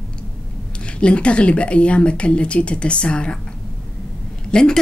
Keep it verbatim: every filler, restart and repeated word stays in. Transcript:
لن تغلب أيامك التي تتسارع، لن.